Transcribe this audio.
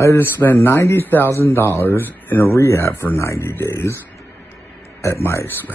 I just spent $90,000 in a rehab for 90 days at my expense.